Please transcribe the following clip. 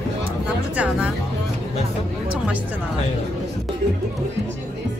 나쁘지 않아. 맛있어? 엄청 맛있진 않아. 다행이다.